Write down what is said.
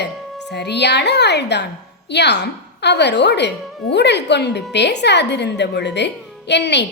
சரியான ஆள்தான். யாம் அவரோடு ஊடல் கொண்டு பேசாதிருந்த பொழுது என்னை